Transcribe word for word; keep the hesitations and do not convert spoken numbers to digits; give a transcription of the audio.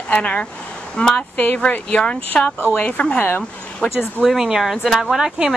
Enter my favorite yarn shop away from home, which is Blooming Yarns. And I, when I came